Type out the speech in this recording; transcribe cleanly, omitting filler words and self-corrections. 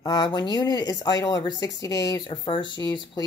When unit is idle over 60 days or first use, please.